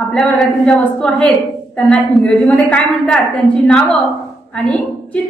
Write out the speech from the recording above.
आपल्या वर्गातील ज्या वस्तू आहेत त्यांना इंग्रजीमध्ये काय म्हणतात, त्यांची नावं आणि चित्र.